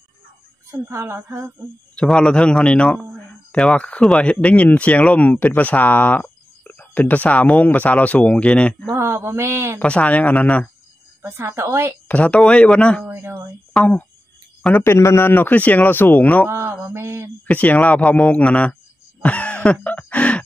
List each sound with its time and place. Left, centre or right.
0.9 s a man's voice: right
2.0 s speech: centre
8.9 s a man's voice: right
9.8 s speech: centre
11.2 s a man's voice: right
12.1 s speech: centre
13.0 s a man's voice: right
13.7 s speech: centre
14.8 s speech: left
16.4 s a man's voice: right
17.5 s speech: left
19.2 s a sound: centre